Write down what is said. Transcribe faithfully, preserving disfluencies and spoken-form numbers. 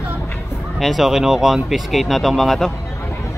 Ayan, so kino-confiscate na tong mga to.